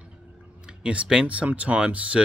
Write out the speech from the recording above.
You spend some time